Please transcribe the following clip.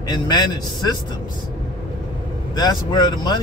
And managed systems. That's where the money